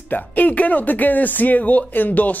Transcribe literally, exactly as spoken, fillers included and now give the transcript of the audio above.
Y que no te quedes ciego en dos.